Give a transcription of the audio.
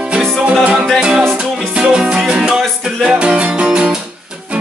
Wenn ich so daran denke, hast du mich so viel Neues gelehrt.